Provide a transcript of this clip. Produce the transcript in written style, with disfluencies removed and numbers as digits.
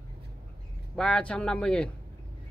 350.000.